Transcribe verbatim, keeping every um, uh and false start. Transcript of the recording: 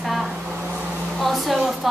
Also a